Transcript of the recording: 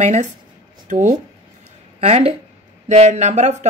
Minus 2, and the number of